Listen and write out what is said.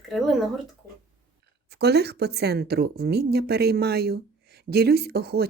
Відкрили на гуртку. В колег по центру вміння переймаю, ділюсь охоче.